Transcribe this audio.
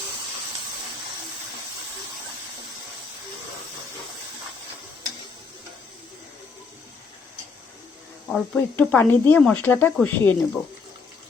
অল্প একটু পানি দিয়ে মশলাটা কষিয়ে নেব।